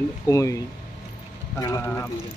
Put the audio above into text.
Kumui.